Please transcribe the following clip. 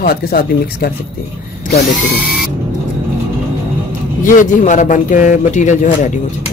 हाथ के साथ भी मिक्स कर सकते हैं, कर लेते हैं। ये जी हमारा बन के मटेरियल जो है रेडी हो चुका है।